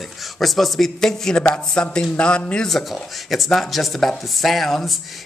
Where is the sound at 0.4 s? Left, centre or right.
Centre.